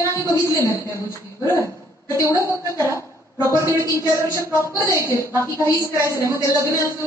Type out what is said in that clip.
आम्ही बघितलेलं त्या गोष्टी, बरोबर? तर तेवढं फक्त करा प्रॉपर, तेवढे 3-4 वर्ष प्रॉपर द्यायचे, बाकी काहीच करायचं नाही. मग ते लग्न असो.